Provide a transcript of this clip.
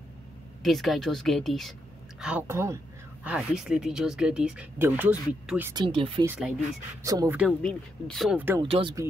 This guy just get this. How come? Ah, this lady just get this. They'll just be twisting their face like this. Some of them will just be.